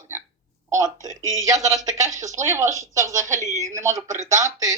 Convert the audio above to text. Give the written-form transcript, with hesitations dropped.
От, і я зараз така щаслива, що це взагалі не можу передати.